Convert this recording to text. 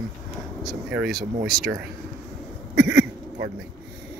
Some areas of moisture. Pardon me.